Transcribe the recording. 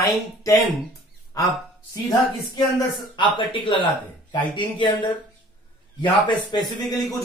9, 10 आप सीधा किसके अंदर आपका टिक लगाते हैं? काइटिन के अंदर। यहां पे स्पेसिफिकली कुछ।